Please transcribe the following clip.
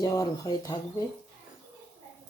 যাওয়ার ভয় থাকবে।